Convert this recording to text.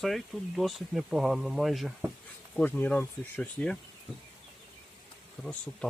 Цей тут досить непогано, майже в кожній рамці щось є. Красота.